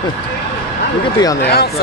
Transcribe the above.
We could be on the outside.